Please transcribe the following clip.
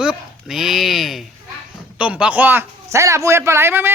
ปึ๊บ นี่ ต้มปลาค่อ ใส่ล่ะผู้เฮ็ดปลาไหลมาแม่